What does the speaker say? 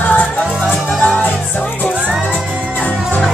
La, la, la, la, it's a good song.